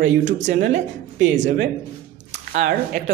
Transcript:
YouTube চ্যানেলে পেয়ে যাবে। আর একটা।